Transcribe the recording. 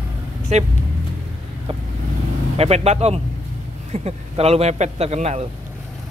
Sip. Mepet banget, Om. Terlalu mepet terkena tuh.